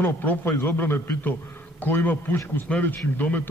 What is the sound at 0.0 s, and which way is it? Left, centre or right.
A man's voice, left.